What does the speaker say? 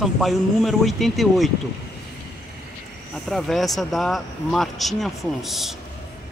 Sampaio número 88, na travessa da Martim Afonso.